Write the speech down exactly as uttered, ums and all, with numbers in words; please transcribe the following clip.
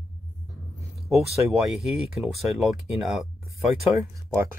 Also, while you're here, you can also log in a photo by clicking.